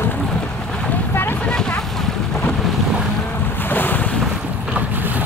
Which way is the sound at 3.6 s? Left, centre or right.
Left.